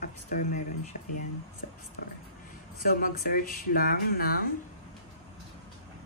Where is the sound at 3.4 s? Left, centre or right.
Left.